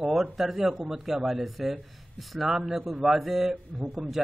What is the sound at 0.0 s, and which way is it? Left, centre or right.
A man's voice, centre.